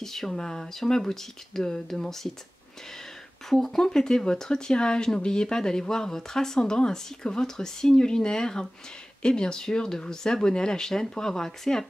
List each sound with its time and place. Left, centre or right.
0.0 s speech: centre
3.4 s speech: centre